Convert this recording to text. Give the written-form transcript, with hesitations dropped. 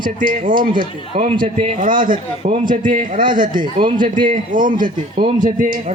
Shakti. Om Shakti. Om Shakti. Parasakthi. Om Shakti. Parasakthi. Om Shakti. Om Shakti. Om Shakti.